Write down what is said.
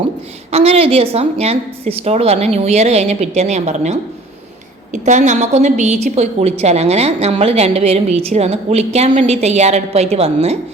അങ്ങനെ ഒരു ദിവസം ഞാൻ സിസ്റ്ററോട് പറഞ്ഞു, ന്യൂ ഇയർ കഴിഞ്ഞ പിറ്റേന്ന് ഞാൻ പറഞ്ഞു, ഇത്ര നമുക്കൊന്ന് ബീച്ചിൽ പോയി കുളിച്ചാൽ. അങ്ങനെ നമ്മൾ രണ്ടുപേരും ബീച്ചിൽ വന്ന് കുളിക്കാൻ വേണ്ടി തയ്യാറെടുപ്പായിട്ട് വന്ന്.